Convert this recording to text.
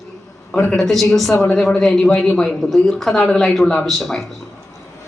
അവിടെ കിടത്തി ചികിത്സ വളരെ വളരെ അനിവാര്യമായിരുന്നു, ദീർഘനാളുകളായിട്ടുള്ള ആവശ്യമായിരുന്നു.